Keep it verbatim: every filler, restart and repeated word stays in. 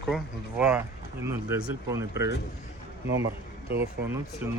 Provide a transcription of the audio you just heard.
два і нуль дизель, повний привід. Номер телефону, ціна.